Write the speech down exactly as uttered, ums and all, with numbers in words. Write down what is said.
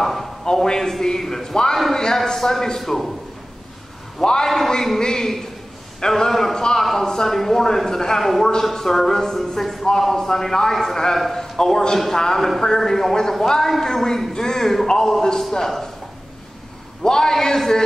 On Wednesday evenings? Why do we have Sunday school? Why do we meet at eleven o'clock on Sunday mornings and have a worship service, and six o'clock on Sunday nights and have a worship time and prayer meeting on Wednesday? Why do we do all of this stuff? Why is it